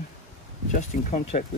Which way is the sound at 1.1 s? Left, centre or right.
Left.